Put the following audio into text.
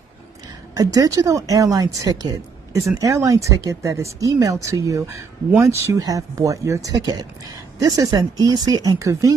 A digital airline ticket is an airline ticket that is emailed to you once you have bought your ticket. This is an easy and convenient